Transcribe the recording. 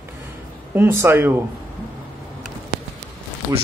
Um saiu o